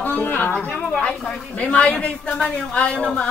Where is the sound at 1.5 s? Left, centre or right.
Left.